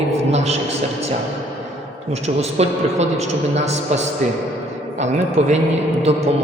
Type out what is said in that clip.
В наших серцях. Тому що Господь приходить, щоб нас спасти, але ми повинні допомогти.